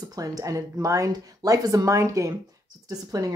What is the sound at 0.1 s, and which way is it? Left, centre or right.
A woman's voice, right.